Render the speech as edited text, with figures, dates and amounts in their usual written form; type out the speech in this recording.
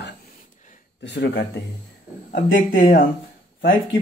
तो शुरू करते हैं। अब देखते हैं हम 5 की।